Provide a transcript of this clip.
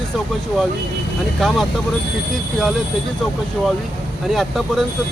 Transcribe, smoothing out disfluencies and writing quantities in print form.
चौकशी व्हावी आणि काम आतापर्यंत किती झाले त्याची चौकशी व्हावी आणि आतापर्यंत.